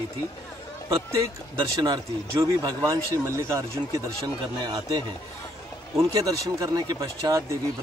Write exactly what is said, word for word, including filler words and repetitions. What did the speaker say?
थी। प्रत्येक दर्शनार्थी जो भी भगवान श्री मल्लिकार्जुन के दर्शन करने आते हैं, उनके दर्शन करने के पश्चात देवी।